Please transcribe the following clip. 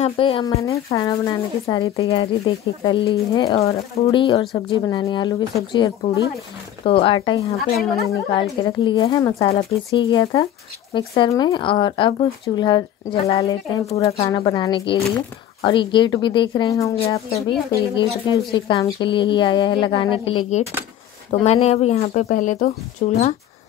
यहाँ पे अम्मा ने खाना बनाने की सारी तैयारी देखी कर ली है और पूड़ी और सब्जी बनानी, आलू की सब्जी और पूड़ी। तो आटा यहाँ पे अम्मा ने निकाल के रख लिया है, मसाला पीस ही गया था मिक्सर में। और अब चूल्हा जला लेते हैं पूरा खाना बनाने के लिए। और ये गेट भी देख रहे होंगे आप सभी, तो ये गेट भी उसी काम के लिए ही आया है, लगाने के लिए गेट। तो मैंने अब यहाँ पे पहले तो चूल्हा